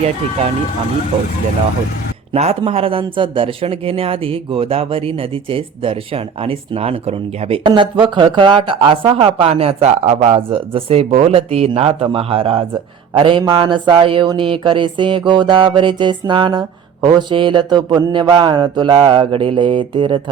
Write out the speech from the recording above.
या ठिकाणी आम्ही पोहोचलेलो आहोत. नाथ महाराजांचं दर्शन घेण्याआधी गोदावरी नदीचे दर्शन आणि स्नान करून घ्यावे. नत्व खळखळाट असा हा पाण्याचा आवाज, जसे बोलती नाथ महाराज. अरे मानसा, येऊनी करीसे गोदावरीचे स्नान, होशील तो पुण्यवान, तुला घडिले तीर्थ.